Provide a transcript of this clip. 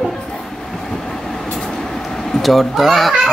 জর্দা।